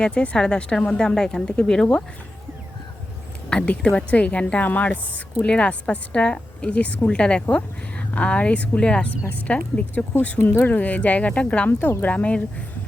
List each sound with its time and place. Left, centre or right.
0.0 s speech: centre
3.5 s a woman's voice: centre